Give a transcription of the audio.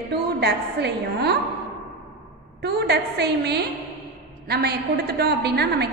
Two டக்ஸ்லையும் two டக்ஸையுமே நம்ம கொடுத்துட்டோம் அப்படின்னா நம்ம.